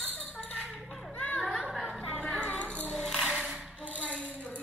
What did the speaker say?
Cô quay nhiều.